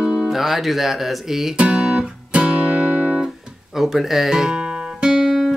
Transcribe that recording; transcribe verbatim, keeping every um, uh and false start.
Now I do that as E, open A,